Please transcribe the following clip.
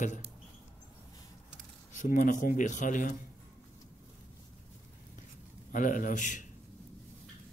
ثم نقوم بإدخالها على العش.